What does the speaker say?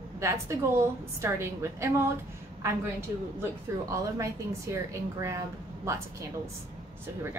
That's the goal, starting with Imbolc. I'm going to look through all of my things here and grab lots of candles. So here we go.